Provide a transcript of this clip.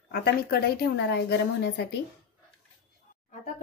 आता मी कढई ठेवणार आहे गरम होण्यासाठी. आता.